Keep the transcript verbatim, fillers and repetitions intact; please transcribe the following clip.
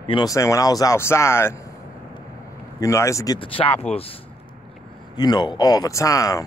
You know what I'm saying? When I was outside, you know, I used to get the choppers, you know, all the time.